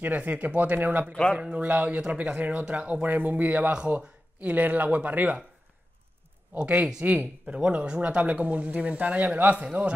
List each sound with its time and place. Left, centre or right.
0.0 s speech: right
6.5 s speech: right